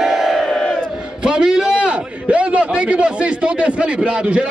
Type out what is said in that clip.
Família, eu notei que vocês estão descalibrados.